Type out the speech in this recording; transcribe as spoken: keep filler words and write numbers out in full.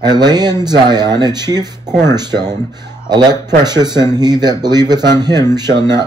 I lay in Zion a chief cornerstone, elect precious, and he that believeth on him shall not